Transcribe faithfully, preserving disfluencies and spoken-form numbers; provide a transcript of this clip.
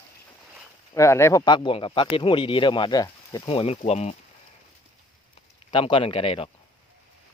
เอออันใดพอปักบ่วงกับปักเฮ็ดหูดีๆเด้อมาดเด้อเฮ็ดหูให้มันกวม ตามก้อนนั้นก็ได้ดอก